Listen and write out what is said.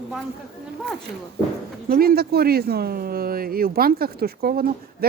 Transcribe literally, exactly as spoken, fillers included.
В банках не бачила. Ну, він таку різну, е, і в банках тушковано.